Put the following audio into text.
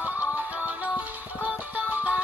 (no speech)